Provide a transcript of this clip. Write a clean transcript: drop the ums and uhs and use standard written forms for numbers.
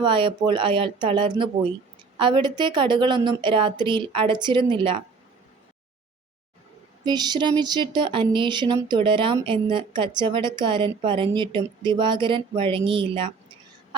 ആയപ്പോൾ അയാൾ തളർന്നുപോയി. അവിടത്തെ കടകളൊന്നും രാത്രിയിൽ അടച്ചിരുന്നില്ല. വിശ്രമിച്ചിട്ട് അന്വേഷണം തുടരാം എന്ന് കച്ചവടക്കാരൻ പറഞ്ഞിട്ടും ദിവാകരൻ വഴങ്ങിയില്ല.